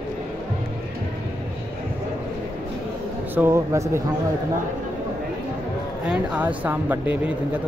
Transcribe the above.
सो वैसे दिखाऊंगा इतना। एंड आज शाम बर्थडे भी नितिन का, तो।